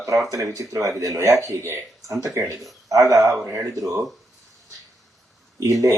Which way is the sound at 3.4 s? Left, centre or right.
Right.